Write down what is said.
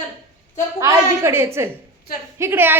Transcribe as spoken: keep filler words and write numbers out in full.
चल. आजीकडे ये, चल. चल. इकडे.